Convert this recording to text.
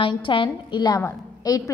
9, 10, 11. 8.